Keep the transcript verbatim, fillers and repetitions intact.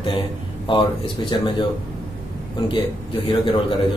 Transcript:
हैं। और इस पिक्चर में जो उनके जो हीरो के रोल कर रहे हैं।